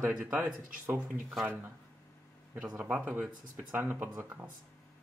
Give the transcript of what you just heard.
Каждая деталь этих часов уникальна и разрабатывается специально под заказ.